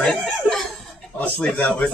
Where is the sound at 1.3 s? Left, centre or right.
Left.